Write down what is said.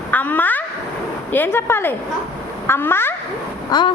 అమ్మా ఏం చెప్పాలి? అమ్మా.